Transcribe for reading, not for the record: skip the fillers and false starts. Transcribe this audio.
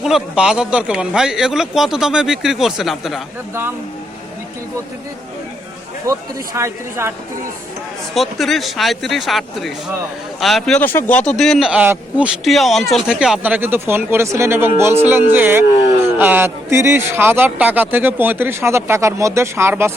এগুলো বাজার দর কেমন ভাই? এগুলো কত দামে বিক্রি করছেন আপনারা? এটার দাম বিক্রি করতেছি 36, 37, 38। 36, 37, 38। প্রিয় দর্শক, গতদিন কুষ্টিয়া অঞ্চল থেকে আপনারা কিন্তু ফোন করেছিলেন এবং বলছিলেন যে 30,000 টাকা থেকে 35,000 টাকার মধ্যে ষাঁড়।